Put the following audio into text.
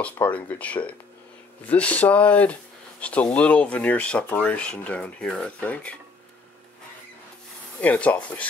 Most part in good shape. This side, just a little veneer separation down here, I think. And it's awfully